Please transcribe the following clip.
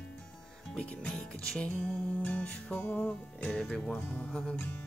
We can make a change for everyone.